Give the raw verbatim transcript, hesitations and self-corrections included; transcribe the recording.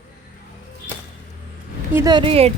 ഇതൊരു.